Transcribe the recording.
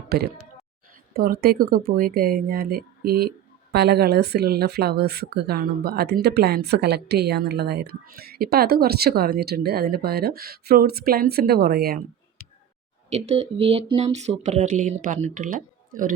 താല്പര്യം. പുറത്തേക്കൊക്കെ പോയി കഴിഞ്ഞാൽ ഈ പല കളേഴ്സിലുള്ള ഫ്ലവേഴ്സൊക്കെ കാണുമ്പോൾ അതിന്റെ പ്ലാന്റ്സ് കളക്ട് ചെയ്യുക എന്നുള്ളതായിരുന്നു. ഇപ്പോൾ അത് കുറച്ച് കുറഞ്ഞിട്ടുണ്ട്. അതിന് പകരം ഫ്രൂട്ട്സ് പ്ലാന്റ്സിന്റെ പുറകെയാണ്. ഇത് Vietnam super early എന്ന് പറഞ്ഞിട്ടുള്ള ഒരു